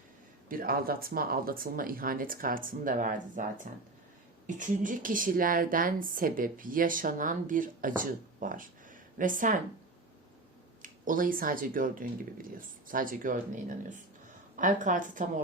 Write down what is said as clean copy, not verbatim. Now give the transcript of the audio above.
Bir aldatma, aldatılma, ihanet kartını da verdi zaten. Üçüncü kişilerden sebep yaşanan bir acı var. Ve sen olayı sadece gördüğün gibi biliyorsun. Sadece gördüğüne inanıyorsun. Ay kartı tam